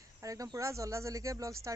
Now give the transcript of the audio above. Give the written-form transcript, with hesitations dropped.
আৰু একদম পূৰা জল্দা জল্দিকৈ ব্লগ ষ্টাৰ্ট।